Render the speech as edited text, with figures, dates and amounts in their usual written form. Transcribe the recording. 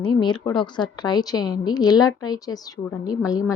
మీరు కూడా ఒకసారి ట్రై చేయండి. ఇలా ట్రై చేసి చూడండి, మళ్ళీ మళ్ళీ.